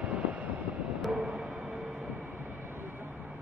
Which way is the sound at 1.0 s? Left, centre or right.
Centre.